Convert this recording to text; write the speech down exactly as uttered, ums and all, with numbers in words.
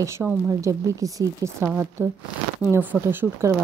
आयशा उमर जब भी किसी के साथ फ़ोटोशूट करवा।